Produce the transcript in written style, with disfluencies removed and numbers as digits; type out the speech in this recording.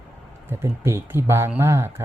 แต่เป็นปีกที่บางมากครับ